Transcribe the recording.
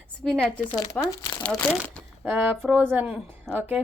Spinach ಸ್ವಲ್ಪ, okay, frozen, okay.